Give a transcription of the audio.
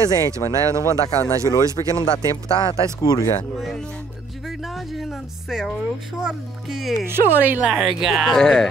Presente, mas né, eu não vou andar com a Ana Júlia hoje porque não dá tempo, tá escuro já. Mas não, de verdade, Renan do céu, eu choro porque... Chorei larga! É.